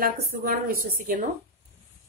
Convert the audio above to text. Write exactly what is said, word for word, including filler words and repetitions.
എല്ലാവർക്കും സുഖമാണെന്ന് വിശ്വസിക്കുന്നു.